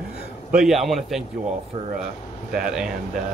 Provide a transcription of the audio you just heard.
But yeah, I want to thank you all for that, and